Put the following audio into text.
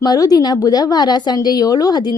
ಮರುದಿನ ಬುಧವಾರ ಸಂಜೆ 7:14.